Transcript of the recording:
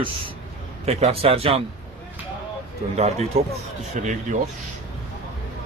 Tekrar Sercan gönderdiği top dışarıya gidiyor.